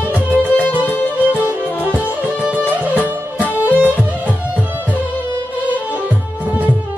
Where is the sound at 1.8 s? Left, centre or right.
Right.